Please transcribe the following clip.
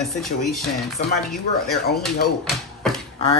A situation. Somebody, you were their only hope. All